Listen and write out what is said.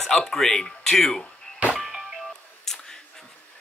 Upgrade 2.